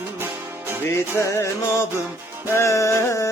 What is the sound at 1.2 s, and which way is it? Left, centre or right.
Music, left.